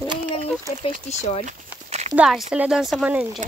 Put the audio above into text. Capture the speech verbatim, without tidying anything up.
Prindem niște peștișori. Da, și să le dăm să mănânce.